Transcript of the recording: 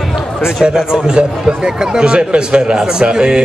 Sferrazza Giuseppe. Giuseppe Sferrazza.